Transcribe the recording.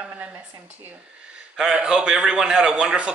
I'm going to miss him too. All right, hope everyone had a wonderful